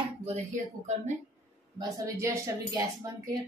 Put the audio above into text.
वो देखिए कुकर में, बस अभी जस्ट अभी गैस बंद किया।